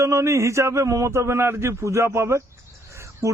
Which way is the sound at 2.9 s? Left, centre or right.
Right.